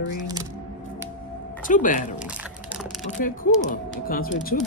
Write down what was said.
Two batteries. Okay, cool. It comes with two.